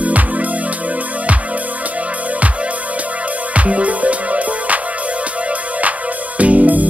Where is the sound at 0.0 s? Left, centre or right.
Right.